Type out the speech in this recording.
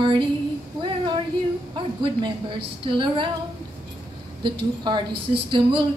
Party, where are you? Are good members still around? The two-party system will